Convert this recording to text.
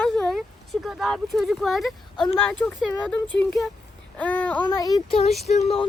Söyleyeyim. Şu kadar bir çocuk vardı. Onu ben çok seviyordum çünkü ona ilk tanıştığımda.